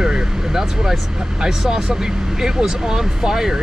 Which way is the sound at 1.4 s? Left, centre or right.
Centre.